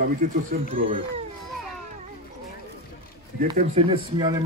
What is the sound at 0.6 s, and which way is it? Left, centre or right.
Speech, right.